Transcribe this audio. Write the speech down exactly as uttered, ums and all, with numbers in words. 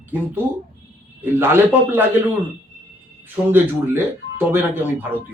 কিন্তু এই লালেপপ লাগেলুর সঙ্গে জুড়লে তবে নাকি আমি ভারতীয়।